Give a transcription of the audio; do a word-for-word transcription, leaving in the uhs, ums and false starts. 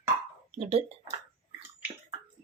എന്നിട്ട്.